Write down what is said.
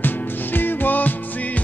She walks in.